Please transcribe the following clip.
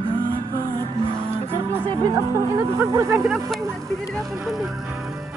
Ang sarap ng 7 Up ng ina. Dapat puro 7 Up pa yung binili natin tol eh.